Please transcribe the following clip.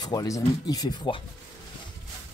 Froid les amis, il fait froid.